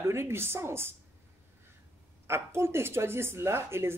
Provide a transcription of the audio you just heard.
Donner du sens, à contextualiser cela et les